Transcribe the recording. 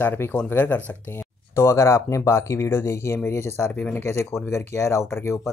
HSRP configure कर सकते हैं। तो अगर आपने बाकी वीडियो देखी है मेरी HSRP मैंने कैसे कॉन्फ़िगर किया है राउटर के ऊपर।